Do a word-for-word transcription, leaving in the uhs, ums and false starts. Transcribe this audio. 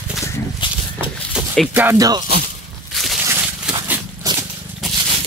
Ikaw do.